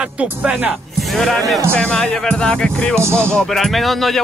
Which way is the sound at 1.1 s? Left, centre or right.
Centre.